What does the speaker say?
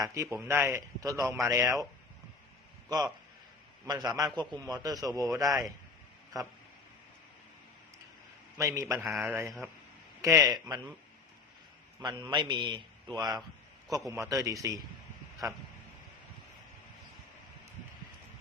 ที่ผมได้ทดลองมาแล้ว ก็ มันสามารถควบคุมมอเตอร์ servo ได้ ครับ ไม่มีปัญหาอะไรครับ แค่มันไม่มีตัวควบคุมมอเตอร์ DC ครับ